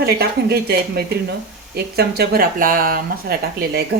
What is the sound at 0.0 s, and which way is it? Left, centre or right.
Speech, right.